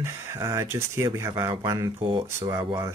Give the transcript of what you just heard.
Just here we have our WAN port, so our wireless